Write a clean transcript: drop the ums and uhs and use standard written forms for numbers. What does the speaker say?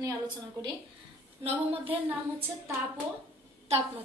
নিয়ে আলোচনা করি। নবম অধ্যায়ের নাম হচ্ছে তাপ ও তাপমাত্রা।